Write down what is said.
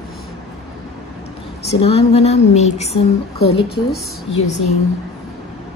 So now I'm gonna make some curlicues using